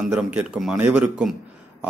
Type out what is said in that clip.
மந்திரம் கேட்கும் அனைவருக்கும்.